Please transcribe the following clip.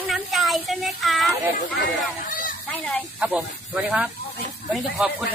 น้ำใจใช่ไหมคะ ได้เลย ครับผม สวัสดีครับ วันนี้ต้องขอบคุณ